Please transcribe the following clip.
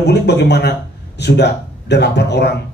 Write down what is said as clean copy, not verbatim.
Guling bagaimana sudah 8 orang.